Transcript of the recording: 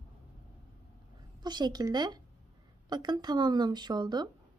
Bu şekilde bakın tamamlamış oldum.